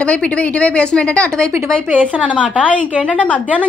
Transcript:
అటువైపు ఇటువైపు వేసిన ఏంటంటే అటువైపు ఇటువైపు వేసాను అనమాట. ఇంకేంటంటే మధ్యాహ్నం.